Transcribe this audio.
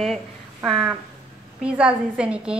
பீஸா சீசனிக்கு.